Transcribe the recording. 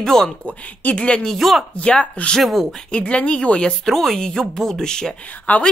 Ребенку. И для нее я живу. И для нее я строю ее будущее. А вы